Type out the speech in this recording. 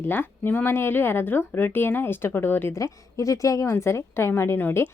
ಇಲ್ಲ. ನಿಮ್ಮ ಮನೆಯಲ್ಲೂ ಯಾರಾದರೂ ರೊಟ್ಟಿಯನ್ನು ಇಷ್ಟಪಡುವವರಿದ್ದರೆ ಈ ರೀತಿಯಾಗಿ ಒಂದ್ಸರಿ ಟ್ರೈ ಮಾಡಿ ನೋಡಿ.